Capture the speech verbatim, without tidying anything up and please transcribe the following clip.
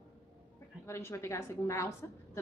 Agora a gente vai pegar a segunda alça.